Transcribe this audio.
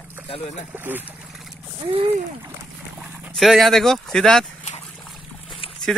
चालू है ना? सीधा यहाँ देखो, सीधा हाथ। सीधा।